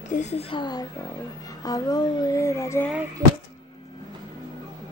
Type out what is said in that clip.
This is how I roll. I roll in my jacket.